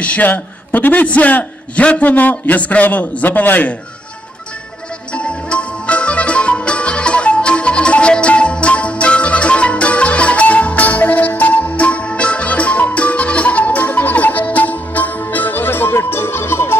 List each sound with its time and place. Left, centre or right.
0.0 s a man's voice: left
5.1 s music: left